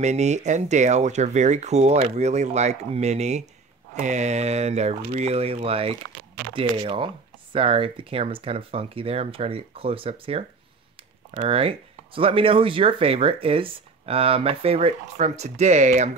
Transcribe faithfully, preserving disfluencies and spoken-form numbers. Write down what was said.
Minnie and Dale, which are very cool. I really like Minnie and I really like Dale. Sorry if the camera's kind of funky there. I'm trying to get close-ups here. All right. So let me know who's your favorite is. Uh, my favorite from today, I'm